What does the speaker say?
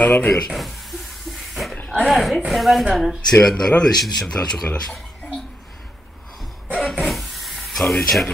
Aramıyor. Arar be, seven de arar. Seven de arar da işin için daha çok arar. Kahve içer.